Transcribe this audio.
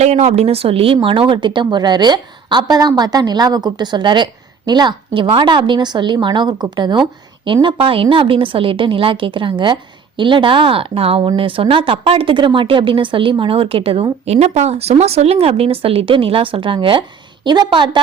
அடையணும் அப்படின்னு சொல்லி மனோகர் திட்டம் போடுறாரு. அப்பதான் பார்த்தா நிலாவை கூப்பிட்டு சொல்றாரு, நிலா இங்க வாடா அப்படின்னு சொல்லி மனோகர் கூப்பிட்டதும், என்னப்பா என்ன அப்படின்னு சொல்லிட்டு நிலா கேட்குறாங்க. இல்லடா நான் ஒன்று சொன்னா தப்பா எடுத்துக்கிற மாட்டேன் அப்படின்னு சொல்லி மனோகர் கேட்டதும், என்னப்பா சும்மா சொல்லுங்க அப்படின்னு சொல்லிட்டு நிலா சொல்றாங்க. இதை பார்த்தா